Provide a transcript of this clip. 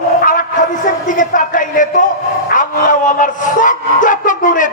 আর এক হাদিসের দিকে তাকাইলে তো আল্লাহওয়ালার চোখ যত দূরে।